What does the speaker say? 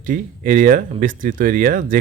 একটি এরিয়া, বিস্তৃত এরিয়া।